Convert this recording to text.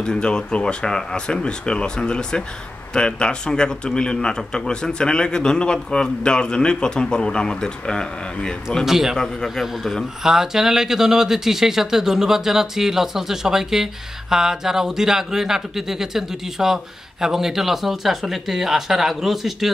দিন যাবৎ প্রবাসে আছেন, বিশেষ করে লস অ্যাঞ্জেলেসে। তার সঙ্গে একত্রে মিলে নাটকটা করেছেন। চ্যানেলকে ধন্যবাদ দেওয়ার জন্যই প্রথম পর্বটা আমাদের ইয়ে বলেন, কাকে কাকে বলতে চান? চ্যানেল আইকে ধন্যবাদ দিচ্ছি, সেই সাথে ধন্যবাদ জানাচ্ছি লস অ্যাঞ্জেলেসের সবাইকে যারা অধীর আগ্রহে নাটকটি দেখেছেন দুটি সহ, এবং এটা লস অ্যাঞ্জেলেসে আসলে একটি আশার আগ্রহ সৃষ্টি।